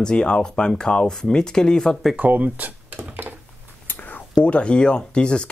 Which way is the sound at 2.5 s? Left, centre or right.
Right.